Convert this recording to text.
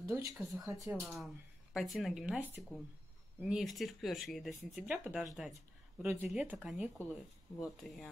Дочка захотела пойти на гимнастику. Не втерпешь ей до сентября подождать. Вроде лето, каникулы. Вот, и